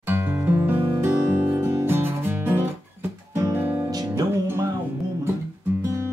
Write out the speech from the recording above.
You know my woman.